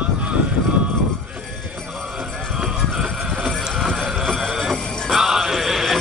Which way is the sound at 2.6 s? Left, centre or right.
Centre.